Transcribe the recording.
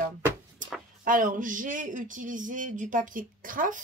Alors, j'ai utilisé du papier craft.